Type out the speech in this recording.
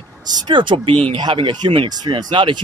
spiritual being having a human experience, not a